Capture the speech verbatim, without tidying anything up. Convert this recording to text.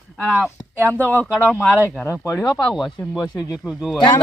અને આ- એમ તો કડો મારે ઘરે પડ્યો પા વોશિંગ બોશિંગ જેટલું જોવે.